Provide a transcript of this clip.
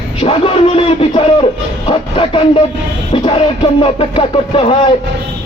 সাগর রুনির বিচারের, হত্যাকাণ্ডের বিচারের জন্য অপেক্ষা করতে হয়।